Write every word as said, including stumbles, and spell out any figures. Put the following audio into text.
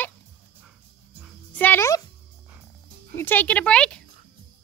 Is that it? You taking a break?